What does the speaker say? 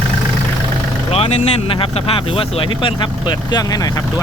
ล้อแน่นๆนะครับ สภาพถือว่าสวยพี่เปิ้ลครับ เปิดเครื่องให้หน่อยครับดู